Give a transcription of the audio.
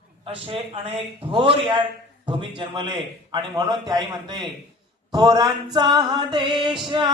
असे अनेक थोर या भूमीत जन्मले आणि म्हणून ती आई म्हणते, थोरांचा हा देश.